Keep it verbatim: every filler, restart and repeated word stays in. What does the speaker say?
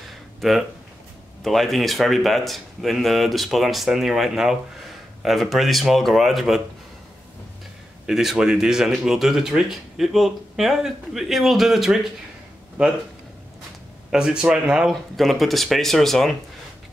The, the lighting is very bad in the, the spot I'm standing right now. I have a pretty small garage, but it is what it is, and it will do the trick. It will, yeah, it, it will do the trick. But as it's right now, I'm gonna put the spacers on.